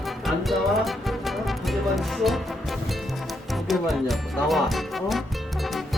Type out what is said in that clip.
안 나와? 어? 거기만 있어? 거기만 있냐고. 나와. 어?